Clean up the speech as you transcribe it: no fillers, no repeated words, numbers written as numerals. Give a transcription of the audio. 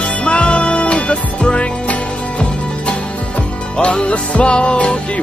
Smell the spring on the smoky.